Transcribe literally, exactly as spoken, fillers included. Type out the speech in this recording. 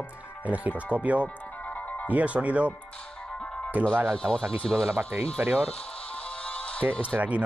El giroscopio y el sonido que lo da el altavoz aquí situado en la parte inferior, que este de aquí no.